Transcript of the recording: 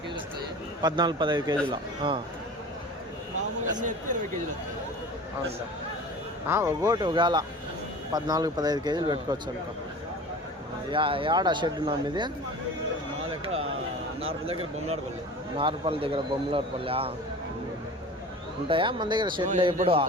14-15 కేజీలు. అవును సార్. ఒకటి ఒకవేళ 14-15 కేజీలు పెట్టుకోవచ్చు అనుకో. యాడ షెడ్ నా మీది? మా దగ్గర నార్పల దగ్గర బొమ్మలాడపల్లి. నార్పల్లి దగ్గర బొమ్మలాడపల్లి. ఉంటాయా మన దగ్గర షెడ్లు ఎప్పుడు?